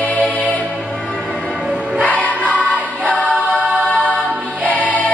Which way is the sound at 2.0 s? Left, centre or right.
Left.